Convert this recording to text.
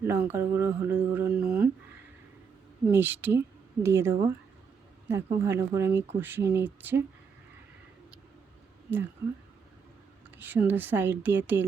লঙ্কার গুঁড়ো, হলুদ গুঁড়ো, নুন, মিষ্টি দিয়ে দেবো। দেখো ভালো করে আমি কষিয়ে নিচ্ছি। দেখো কি সুন্দর সাইড দিয়ে তেল।